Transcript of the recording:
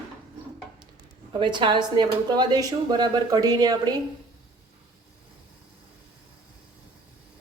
હવે છાશને આપણે ઉકળવા દઈશું બરાબર કઢીને આપણી.